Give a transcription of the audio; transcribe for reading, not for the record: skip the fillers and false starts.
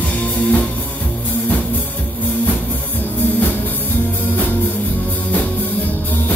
(no speech)